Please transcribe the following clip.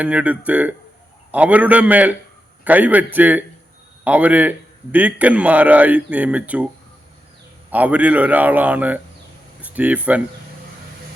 തിരഞ്ഞെടുത്ത് അവരുടെ മേൽ കൈവച്ച് അവരെ ഡീക്കന്മാരായി നിയമിച്ചു. അവരിൽ ഒരാളാണ് സ്റ്റീഫൻ.